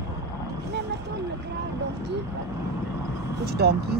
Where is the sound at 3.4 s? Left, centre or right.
Right.